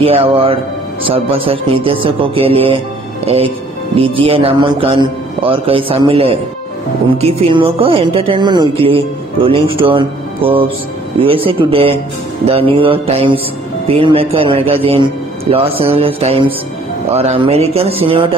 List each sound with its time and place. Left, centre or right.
0.0 s a woman's voice: right